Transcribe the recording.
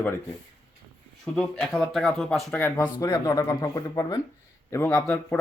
বাড়িতে। শুধু 1000 টাকা অথবা 500 টাকা অ্যাডভান্স করে আপনি অর্ডার কনফার্ম করতে পারবেন এবং আপনার।